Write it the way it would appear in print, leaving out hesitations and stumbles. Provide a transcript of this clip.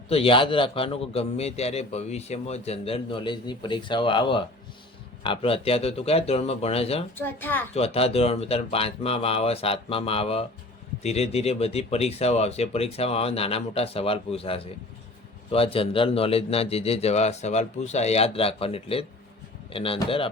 તો યાદ રાખવાનું કે ગમે ત્યારે ભવિષ્યમાં જનરલ નોલેજની પરીક્ષાઓ આવે. આપણે અત્યારે તો તું કયા ધોરણમાં ભણે છે? ચોથા. ચોથા ધોરણમાં. તારે પાંચમામાં આવે, સાતમામાં આવે, ધીરે ધીરે બધી પરીક્ષાઓ આવશે. પરીક્ષામાં આવા નાના મોટા સવાલ પૂછાશે. તો આ જનરલ નોલેજના જે જે જવાબ સવાલ પૂછાય યાદ રાખવાનું, એટલે એના અંદર.